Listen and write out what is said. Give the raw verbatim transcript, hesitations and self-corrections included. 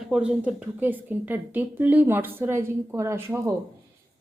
পর্যন্ত ঢুকে স্কিনটা ডিপলি ময়শ্চারাইজিং করা সহ।